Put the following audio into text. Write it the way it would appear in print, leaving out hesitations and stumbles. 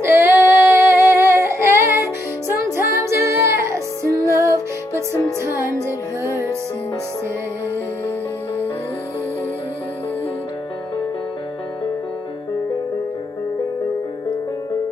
Sometimes it lasts in love, but sometimes it hurts instead.